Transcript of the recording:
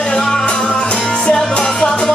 Все глаза.